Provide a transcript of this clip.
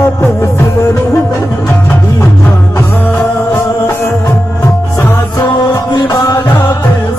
पे सिमरू मैं दीवाना, सांसों की माला पे।